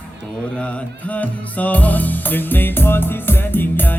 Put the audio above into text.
โบราณท่านสอนหนึ่งในพรที่แสนยิ่งใหญ่